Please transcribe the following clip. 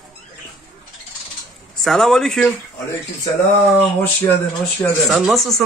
Selamünaleyküm. Aleykümselam, hoş geldin, hoş geldin. Sen nasılsın?